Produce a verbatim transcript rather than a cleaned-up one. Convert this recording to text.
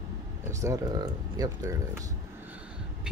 Is that a... Yep, there it is.